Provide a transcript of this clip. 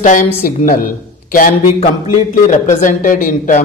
Time signal can be completely represented in terms